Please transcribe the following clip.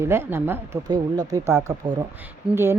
நம்ம இப்போ போய் உள்ளே போய் பார்க்க போகிறோம். இங்கே.